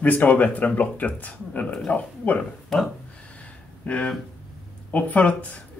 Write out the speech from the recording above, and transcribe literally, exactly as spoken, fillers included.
Vi ska vara bättre än Blocket. Eller ja, whatever. Ja. Eh, och för att